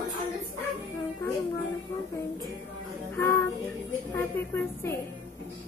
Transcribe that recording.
Have happy birthday.